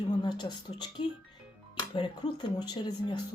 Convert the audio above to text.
На часточки і перекрутимо через м'ясо.